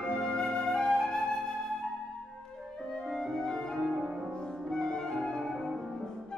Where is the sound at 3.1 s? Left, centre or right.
Centre.